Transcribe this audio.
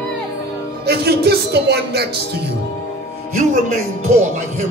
If you diss the one next to you, you remain poor like him.